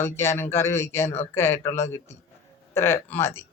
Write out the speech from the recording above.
വയ്ക്കാനും കറി വയ്ക്കാനും ഒക്കെ ആയിട്ടുള്ളത് കിട്ടി. ഇത്ര മതി.